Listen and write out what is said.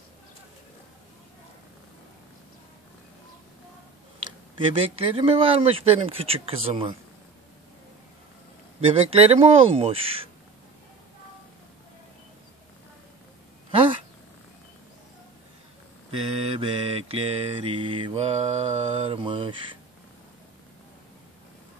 Bebekleri mi varmış benim küçük kızımın? Bebekleri mi olmuş? Ha? Bebekleri varmış.